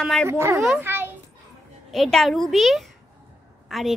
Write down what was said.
আমার বোনু, এটা রুবি, আর।